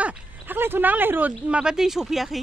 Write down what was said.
हाख्लायथ' नांलाय र' माबा दै सफैयाखै।